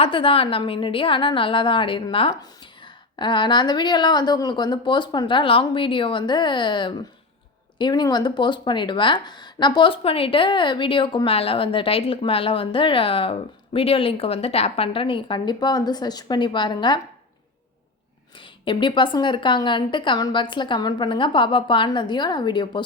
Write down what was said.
பார்த்து தான் ஆடினா முன்னாடி, ஆனால் நல்லா தான் ஆடிருந்தான். நான் அந்த வீடியோலாம் வந்து உங்களுக்கு வந்து போஸ்ட் பண்ணுறேன். லாங் வீடியோ வந்து ஈவினிங் வந்து போஸ்ட் பண்ணிவிடுவேன். நான் போஸ்ட் பண்ணிவிட்டு வீடியோவுக்கு மேலே வந்து டைட்டிலுக்கு மேலே வந்து வீடியோ லிங்க்கை வந்து டேப் பண்ணுறேன். நீங்கள் கண்டிப்பாக வந்து சர்ச் பண்ணி பாருங்கள். எப்படி பசங்க இருக்காங்கன்ட்டு கமெண்ட் பாக்ஸில் கமெண்ட் பண்ணுங்கள். பாப்பா பாடினதையும் நான் வீடியோ போஸ்ட்.